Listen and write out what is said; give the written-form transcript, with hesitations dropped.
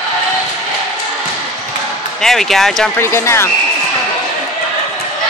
There we go. Doing pretty good now.